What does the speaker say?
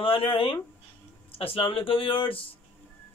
Rahim. Assalamu alaikum viewers.